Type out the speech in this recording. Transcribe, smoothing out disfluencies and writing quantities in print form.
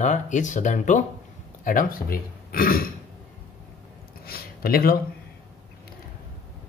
Is southern to Adams Bridge. तो लिख लो।